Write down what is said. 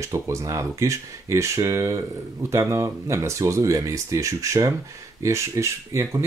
Okoz náluk is, és utána nem lesz jó az ő emésztésük sem, és ilyenkor.